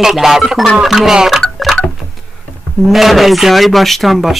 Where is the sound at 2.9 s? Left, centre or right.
Centre.